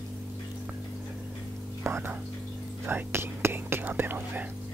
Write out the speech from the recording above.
まだ最近元気が出ません。